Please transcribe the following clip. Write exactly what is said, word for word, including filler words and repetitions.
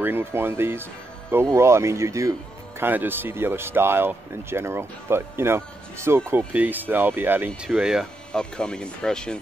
Green with one of these. But overall, I mean, you do kind of just see the other style in general. But, you know, still a cool piece that I'll be adding to a uh, upcoming impression.